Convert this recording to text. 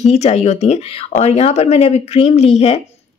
ही चाहिए होती हैं। और यहाँ पर मैंने अभी क्रीम ली है।